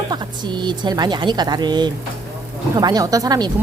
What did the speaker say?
오빠 같이 제일 많이 아니까 나를. 만약 어떤 사람이 부모